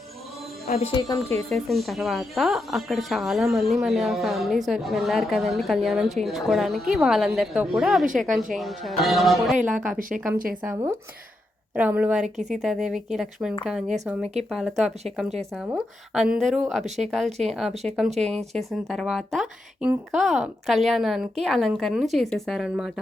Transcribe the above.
అభిషేకం చేసేసిన తర్వాత అక్కడ చాలామంది మన ఫ్యామిలీస్ వెళ్ళారు కదండి కళ్యాణం చేయించుకోవడానికి, వాళ్ళందరితో కూడా అభిషేకం చేయించారు. మేము కూడా ఇలాగ అభిషేకం చేసాము. రాముల వారికి, సీతాదేవికి, లక్ష్మణ్కి, ఆంజనేయ స్వామికి పాలతో అభిషేకం చేసాము. అందరూ అభిషేకం చేయించేసిన తర్వాత ఇంకా కళ్యాణానికి అలంకరణ చేసేసారనమాట.